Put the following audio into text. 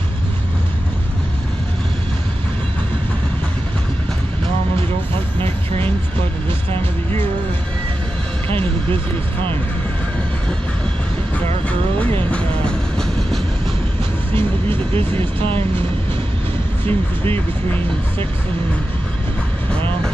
Normally don't like night trains, but at this time of the year, it's kind of the busiest time. Dark early, and seems to be the busiest time. Seems to be between 6 and, well,